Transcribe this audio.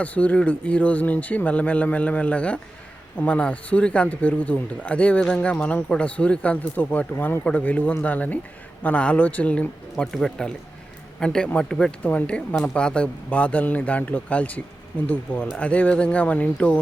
సూర్యుడు ఈ రోజు నుంచి మెల్లమెల్ల మెల్లమెల్లగా మన సూర్యకాంతి పెరుగుతూ ఉంటుంది. అదేవిధంగా మనం కూడా సూర్యకాంతితో పాటు మనం కూడా వెలుగొందాలని మన ఆలోచనల్ని మట్టు పెట్టాలి. అంటే మట్టు పెట్టడం అంటే మన పాత బాధల్ని దాంట్లో కాల్చి ముందుకు పోవాలి. అదేవిధంగా మన ఇంట్లో.